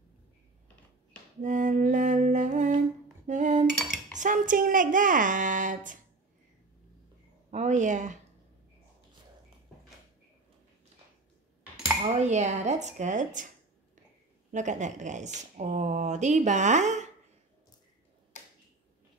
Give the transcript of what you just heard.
La la la la. Something like that. Oh yeah. Oh yeah, that's good. Look at that, guys. Oh, diba?